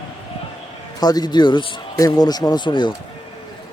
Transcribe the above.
Hadi gidiyoruz. Benim konuşmanın sonu yok.